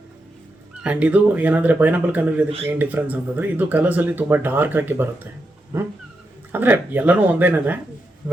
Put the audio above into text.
And ಇದು ಏನಂದರೆ, pineapple Kanur ಇದಕ್ಕೆ ಏನು ಡಿಫ್ರೆನ್ಸ್ ಅಂತಂದರೆ, ಇದು ಕಲರ್ಸಲ್ಲಿ ತುಂಬ ಡಾರ್ಕ್ ಆಗಿ ಬರುತ್ತೆ. ಅಂದರೆ ಎಲ್ಲನೂ ಒಂದೇನೇ.